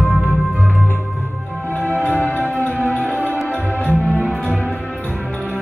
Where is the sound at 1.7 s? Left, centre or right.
Left.